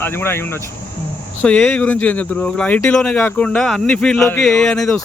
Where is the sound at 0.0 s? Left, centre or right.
Centre.